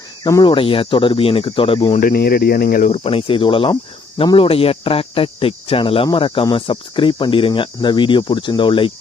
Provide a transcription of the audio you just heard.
நம்மளுடைய தொடர்பு எனக்கு தொடர்பு கொண்டு நேரடியாக நீங்கள் விற்பனை செய்து கொள்ளலாம். நம்மளுடைய டிராக்டர் டெக் சேனலை மறக்காமல் சப்ஸ்கிரைப் பண்ணிடுங்க. இந்த வீடியோ பிடிச்சிருந்தா லைக்.